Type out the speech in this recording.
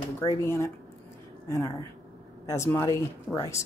Gravy in it, and our basmati rice.